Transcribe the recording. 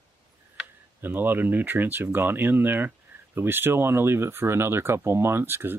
And a lot of nutrients have gone in there, but we still want to leave it for another couple months because